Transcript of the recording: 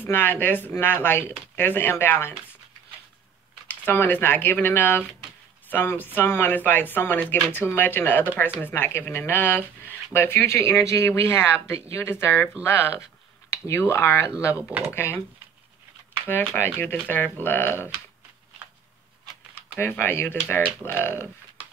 There's not like, there's an imbalance. Someone is not giving enough. Someone is giving too much and the other person is not giving enough. But future energy, we have that you deserve love. You are lovable, okay? Clarify you deserve love. Clarify you deserve love.